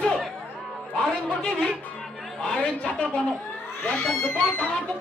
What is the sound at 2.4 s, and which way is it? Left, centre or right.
Speech, centre.